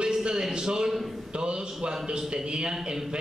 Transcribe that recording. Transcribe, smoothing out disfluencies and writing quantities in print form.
Puesta del sol, todos cuantos tenían enfermos.